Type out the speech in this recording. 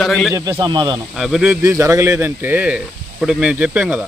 చెప్పే సమాధానం. అభివృద్ధి జరగలేదంటే ఇప్పుడు మేము చెప్పాం కదా.